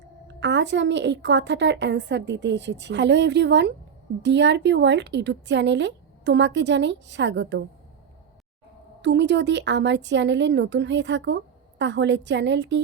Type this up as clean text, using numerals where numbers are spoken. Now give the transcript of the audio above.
আজ আমি এই কথাটার অ্যান্সার দিতে এসেছি। Hello everyone, DRP world YouTube চ্যানেলে তোমাকে জানাই স্বাগত। তুমি যদি আমার চ্যানেলে নতুন হয়ে থাকো, তাহলে চ্যানেলটি